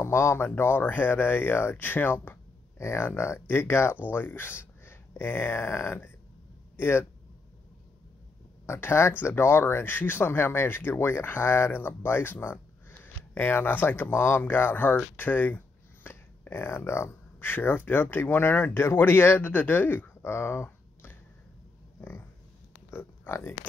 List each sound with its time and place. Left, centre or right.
0.0 s speech: left
8.6 s speech: left
15.1 s a sound: left
17.5 s speech: left
22.8 s oink: left